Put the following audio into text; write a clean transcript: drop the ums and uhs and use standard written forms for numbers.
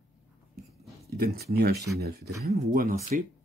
إذا 28,000 درهم هو نصيب.